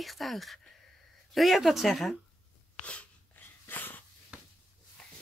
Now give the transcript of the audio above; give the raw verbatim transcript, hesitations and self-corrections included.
Vliegtuig. Wil je ook wat zeggen?